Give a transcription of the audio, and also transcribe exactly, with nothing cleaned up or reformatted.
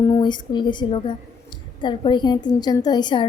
School গেছিল গা। তারপর এখানে তিনজন তো আইসে। আর।